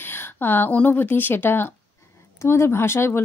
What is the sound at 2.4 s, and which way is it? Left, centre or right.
Speech, left.